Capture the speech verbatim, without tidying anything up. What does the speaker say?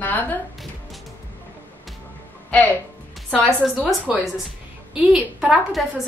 Nada. É, são essas duas coisas. E pra poder fazer